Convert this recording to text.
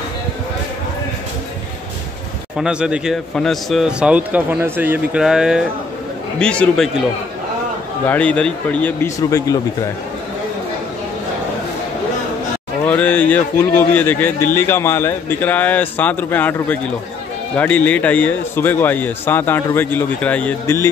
फनस है, देखिए फनस साउथ का फनस है, ये बिक रहा है 20 रुपये किलो। गाड़ी इधर ही पड़ी है, 20 रुपये किलो बिक रहा है। और ये फूल गोभी है, देखिए दिल्ली का माल है, बिक रहा है 7 रुपये 8 रुपये किलो। गाड़ी लेट आई है, सुबह को आई है, 7-8 रुपये किलो बिक रहा है ये दिल्ली।